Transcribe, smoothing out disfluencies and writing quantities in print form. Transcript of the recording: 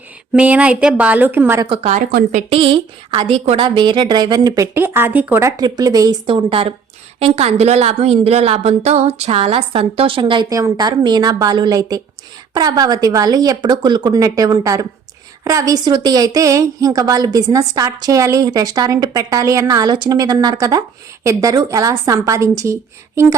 మీనా అయితే బాలుకి మరొక కారు కొనిపెట్టి అది కూడా వేరే డ్రైవర్ని పెట్టి అది కూడా ట్రిప్పులు వేయిస్తూ ఉంటారు. ఇంకా అందులో లాభం ఇందులో లాభంతో చాలా సంతోషంగా అయితే ఉంటారు మీనా బాలులైతే. ప్రభావతి వాళ్ళు ఎప్పుడూ కులుకున్నట్టే ఉంటారు. రవి శృతి అయితే ఇంకా వాళ్ళు బిజినెస్ స్టార్ట్ చేయాలి, రెస్టారెంట్ పెట్టాలి అన్న ఆలోచన మీద ఉన్నారు కదా. ఇద్దరు ఎలా సంపాదించి ఇంకా.